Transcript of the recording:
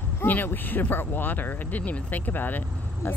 You know, we should have brought water. I didn't even think about it.